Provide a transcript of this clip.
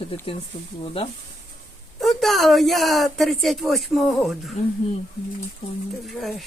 Дитинство було, да? Ну так, я 38-го году. Угу, я поняла. Ти вже.